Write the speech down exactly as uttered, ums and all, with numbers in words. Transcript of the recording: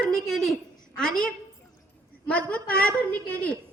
केली आणि मजबूत पायाभरणी केली.